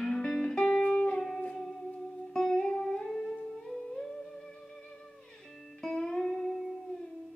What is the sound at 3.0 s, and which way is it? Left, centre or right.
Music, centre.